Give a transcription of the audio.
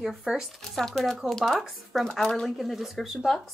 Your first Sakuraco box from our link in the description box.